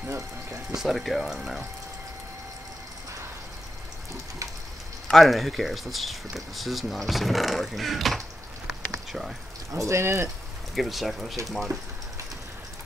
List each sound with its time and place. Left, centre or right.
0.1 s speech: right
0.7 s speech: centre
5.1 s speech: centre
9.7 s speech: right
10.7 s speech: centre